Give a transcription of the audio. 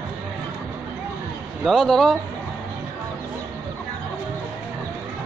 ধরো ধরো।